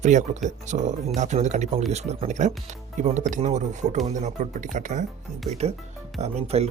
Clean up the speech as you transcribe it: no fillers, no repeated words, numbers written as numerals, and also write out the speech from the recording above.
ஃப்ரீயாக கொடுக்குது. ஸோ இந்த ஆப்ஷன் வந்து கண்டிப்பாக உங்களுக்கு யூஸ்ஃபுல்லாக இருக்கும்னு நினைக்கிறேன். இப்போ வந்து பார்த்திங்கன்னா ஒரு ஃபோட்டோ வந்து நான் அப்லோட் பண்ணி காட்டுறேன். போயிட்டு மெயின் ஃபைல்.